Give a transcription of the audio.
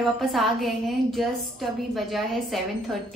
वापस आ गए हैं, जस्ट अभी बजा है 7:30।